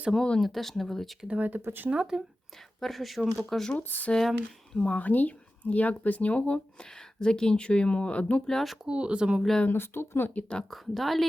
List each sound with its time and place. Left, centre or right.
0.2 s speech: centre
1.3 s speech: right
1.9 s speech: centre
2.8 s speech: centre
3.8 s speech: left
4.2 s speech: centre
4.9 s speech: left
8.4 s speech: centre
8.9 s speech: right
9.6 s speech: left
10.7 s speech: centre